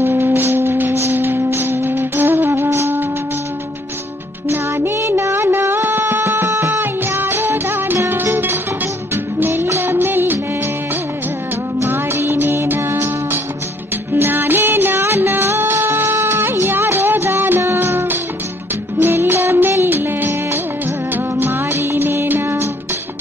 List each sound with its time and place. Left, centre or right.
0.0 s music: right
4.5 s music: right
4.9 s music: right
6.7 s music: right
9.8 s music of bollywood: right
11.8 s music: right